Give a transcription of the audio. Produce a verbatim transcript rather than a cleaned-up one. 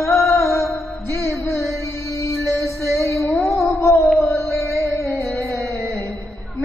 जिब्रील से यूं बोले।